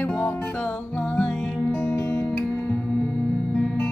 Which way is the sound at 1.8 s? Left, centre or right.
Left.